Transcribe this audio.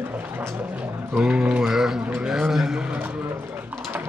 Åh, ja, ja.